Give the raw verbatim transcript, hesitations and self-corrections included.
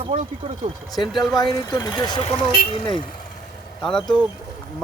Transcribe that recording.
তারপরেও কি করে চলছে? সেন্ট্রাল বাহিনীর তো নিজস্ব কোনো ই নেই, তারা তো।